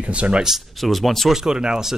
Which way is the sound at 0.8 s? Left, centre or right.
Centre.